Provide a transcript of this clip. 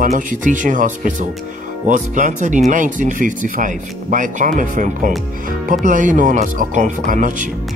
Anokye Teaching Hospital was planted in 1955 by Kwame Frimpong, popularly known as Okomfo Anokye,